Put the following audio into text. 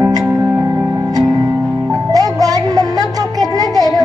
ओ God, मम्मा को कितना देर।